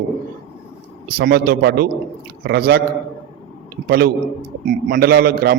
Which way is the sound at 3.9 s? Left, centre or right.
Right.